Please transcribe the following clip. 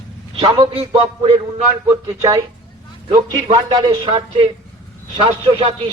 সামগ্রিক বকপুরের উন্নয়ন করতে চাই। লক্ষ্মীর ভান্ডারের স্বার্থে স্বাস্থ্যসাথী।